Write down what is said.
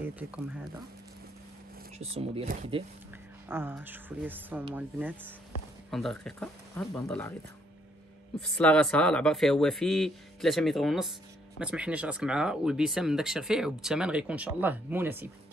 لكم هذا. شو ال saumon ديالها كي داير؟ شوفوا لي ال saumon البنات. باندا رقيقه، ها الباندا العريضة مفصلة راسها، العبار فيها وافي 3 متر ونص، ما تمحنيش راسك معاها، والبيسه من داك الشرفيع وبالثمن غيكون ان شاء الله مناسب.